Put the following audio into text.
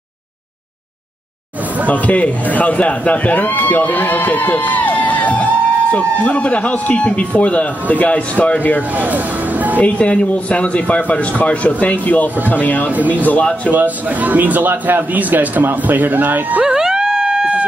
Okay, how's that? That better? Y'all hear me? Okay, cool. So a little bit of housekeeping before the guys start here. 8th Annual San Jose Firefighters Car Show. Thank you all for coming out. It means a lot to us. It means a lot to have these guys come out and play here tonight. Woo-hoo!